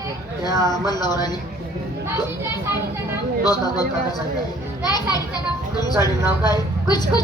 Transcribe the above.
त्या मंदावराणी. दोता दोता कसा काय? काय साडीचं नाव? तुम साडी नाव काय? कुछ कुछ.